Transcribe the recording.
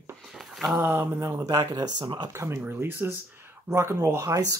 And then on the back it has some upcoming releases. Rock and Roll High